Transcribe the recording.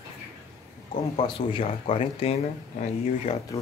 Como passou já a quarentena, aí eu já trouxe.